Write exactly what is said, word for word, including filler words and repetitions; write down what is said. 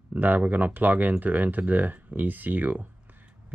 that we're gonna plug into, into the E C U.